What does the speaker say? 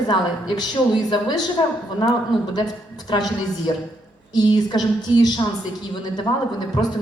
Казали, якщо Луїза виживе, вона, ну, буде втрачений зір. І, скажімо, ті шанси, які вони давали, вони просто.